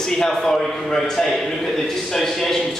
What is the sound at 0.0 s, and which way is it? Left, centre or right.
A man's voice, centre.